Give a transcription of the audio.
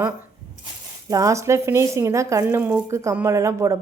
லாஸ்ட்டில் ஃபினிஷிங் தான் கண், மூக்கு, கம்மலெல்லாம் போட.